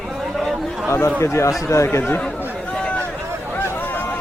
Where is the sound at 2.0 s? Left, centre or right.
Left.